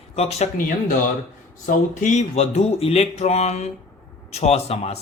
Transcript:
કક્ષકની અંદર સૌથી વધુ ઇલેક્ટ્રોન 6 સમાશે.